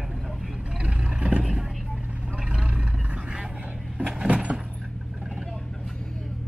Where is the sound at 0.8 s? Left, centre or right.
Right.